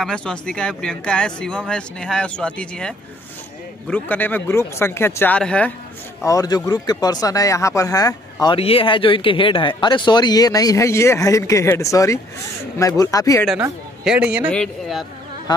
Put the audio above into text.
है, स्वास्तिका है, प्रियंका है, शिवम है, स्नेहा है और स्वाति जी है। ग्रुप का नेम है, ग्रुप संख्या 4 है और जो ग्रुप के पर्सन है यहाँ पर है और ये है जो इनके हेड है। अरे सॉरी, ये नहीं है, ये है इनके हेड, सॉरी मैं भूल, आप ही हेड है ना? हेड ही है ना? हेड। हाँ।